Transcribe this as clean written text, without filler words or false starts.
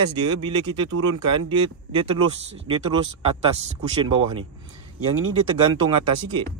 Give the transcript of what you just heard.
Dia bila kita turunkan, dia terus atas cushion bawah ni. Yang ini dia tergantung atas sikit.